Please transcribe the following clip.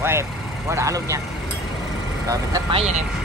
Quá em, quá đã luôn nha. Rồi mình test máy nha anh em.